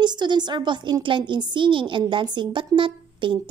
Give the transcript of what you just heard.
Students are both inclined in singing and dancing but not painting.